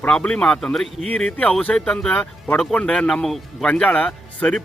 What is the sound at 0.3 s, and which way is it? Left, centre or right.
Speech, left.